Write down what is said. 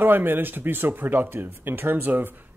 How do I manage to be so productive in terms of